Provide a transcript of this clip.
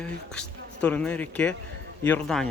Сторони ріки Йордані.